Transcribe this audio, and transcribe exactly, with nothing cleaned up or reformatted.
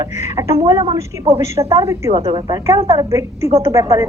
একটা মহিলা মানুষ কি পরবে সেটা তার ব্যক্তিগত ব্যাপার। কেন তার ব্যক্তিগত ব্যাপারে?